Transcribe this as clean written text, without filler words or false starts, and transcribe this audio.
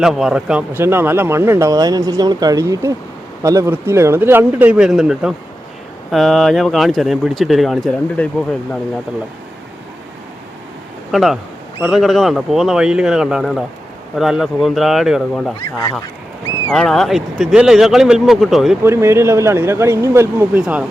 വറക്കാം. പക്ഷെ എന്താ നല്ല മണ്ണുണ്ടാവും, അതിനനുസരിച്ച് നമ്മൾ കഴുകിയിട്ട് നല്ല വൃത്തിയിലാണ്. ഇതിൽ രണ്ട് ടൈപ്പ് വരുന്നുണ്ട് കേട്ടോ. ഞാൻ ഇപ്പോൾ കാണിച്ചു തരാം, ഞാൻ പിടിച്ചിട്ട് കാണിച്ചു തരാം. രണ്ട് ടൈപ്പ് ഓഫ് വരുന്നതാണ് ഇതിനകത്തുള്ളത്. കണ്ടോ വെറുതെ കിടക്കുന്നുണ്ടോ? പോകുന്ന വഴിയിൽ ഇങ്ങനെ കണ്ടാണ് കണ്ടോ, ഒരു നല്ല സുതന്ത്രമായിട്ട് കിടക്കും കണ്ടോ. ആഹാ, ആണ്. ഇതല്ല, ഇതിനേക്കാളും വലിപ്പം വെക്കും കേട്ടോ. ഇതിപ്പോൾ ഒരു മീഡിയം ലെവലാണ്, ഇതിനേക്കാളും ഇനിയും വലിപ്പം വെക്കും ഈ സാധനം.